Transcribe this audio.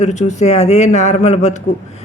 చూసే అదే నార్మల్ బతుకు.